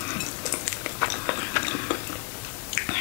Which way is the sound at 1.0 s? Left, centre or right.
Left.